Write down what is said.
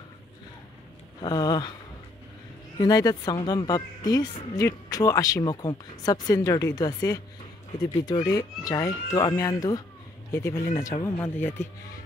United Sangtam Baptist Lithro Ashimokhong Sub Center tu etu ase. Etu bitor te jai. To ami khan tu yate phale najabo, moikhan tu yate.